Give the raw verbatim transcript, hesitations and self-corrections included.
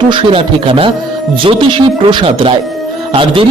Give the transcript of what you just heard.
সেরা ঠিকানা জ্যোতিষী প্রসাদ রায়। আর দেরি।